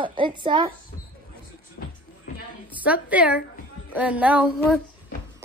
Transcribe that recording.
It's up there, and now.